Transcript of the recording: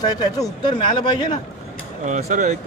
त्याचं उत्तर मिळालं पाहिजे ना. सर, एक.